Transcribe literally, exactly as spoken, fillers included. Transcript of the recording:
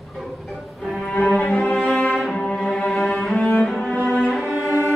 (no speech)